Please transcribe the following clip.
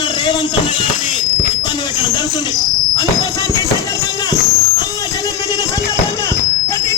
రేవంత్ అన్న గారిని ఇబ్బంది పెట్టడం జరుగుతుంది. అందుకోసానికి ఈ సందర్భంగా అమ్మ జన్మదిన సందర్భంగా ప్రతి